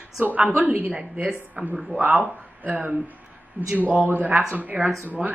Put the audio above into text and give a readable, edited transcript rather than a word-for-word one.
So I'm going to leave it like this. I'm going to go out, do all the, have some errands to run.